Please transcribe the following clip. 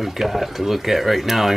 We've got to look at right now.